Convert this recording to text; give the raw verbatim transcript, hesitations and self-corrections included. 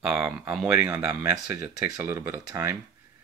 Um, I'm waiting on that message. It takes a little bit of time.